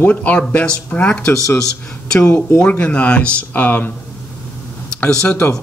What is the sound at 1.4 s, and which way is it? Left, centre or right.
Speech, centre.